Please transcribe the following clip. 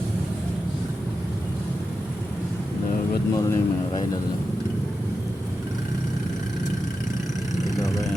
Hello, good morning mga kaidol. Ito.